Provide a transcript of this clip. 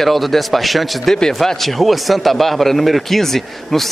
Geraldo Despachantes, DPVAT, Rua Santa Bárbara, número 15, no